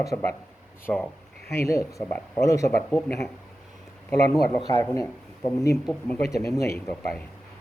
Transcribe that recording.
สะบัดศอกให้เลิกสะบัดพอเลิกสะบัดปุ๊บนะฮะ พอเรานวดเราคลายพวกเนี้ยพอมันนิ่มปุ๊บมันก็จะไม่เมื่อยอีกต่อไป